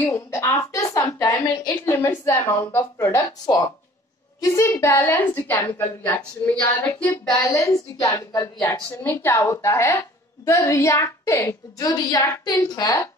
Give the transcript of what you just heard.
After some time and it limits the amount of product formed. किसी balanced chemical reaction में, याद रखिए balanced chemical reaction में क्या होता है, the reactant, जो रिएक्टेंट है।